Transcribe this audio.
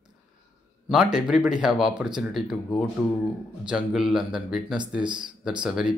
Not everybody have opportunity to go to jungle and then witness this. That's a very